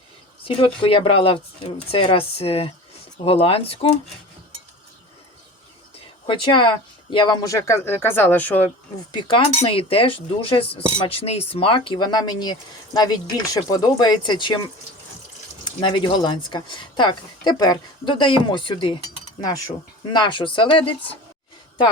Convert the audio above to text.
Сільотку я брала в цей раз голландську. Хоча я вам вже казала, що в пікантної теж дуже смачний смак, і вона мені навіть більше подобається, чим навіть голландська. Так, тепер додаємо сюди нашу селедець.